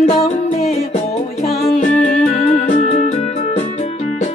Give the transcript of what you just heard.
내 고향.